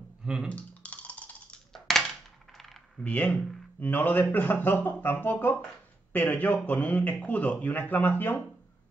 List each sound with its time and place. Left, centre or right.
0.2 s typing: centre
0.5 s computer keyboard: centre
1.7 s coin: centre
3.0 s speech: centre